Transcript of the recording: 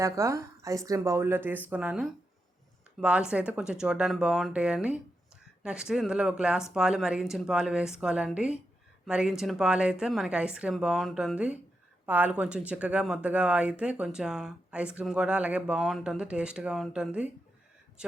ఒక ice cream బౌల్లో తీసుకున్నాను. బాల్స్ అయితే కొంచెం చూడడానికి బాగుంటాయని. నెక్స్ట్ ఇందులో ఒక గ్లాస్ పాలు, మరిగించిన పాలు వేసుకోవాలండి. మరిగించిన పాలు అయితే మనకి ఐస్ క్రీమ్ బాగుంటుంది. పాలు కొంచెం చిక్కగా ముద్దగా అయితే కొంచెం ఐస్ క్రీమ్ కూడా అలాగే బాగుంటుంది, టేస్ట్గా ఉంటుంది.